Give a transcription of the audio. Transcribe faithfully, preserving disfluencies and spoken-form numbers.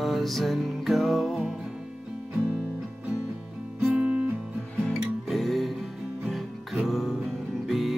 Doesn't go. It could be.